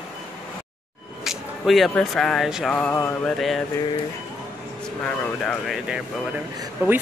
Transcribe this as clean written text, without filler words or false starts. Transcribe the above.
We up at Fry's, y'all, or whatever. It's my road dog right there, but whatever. But we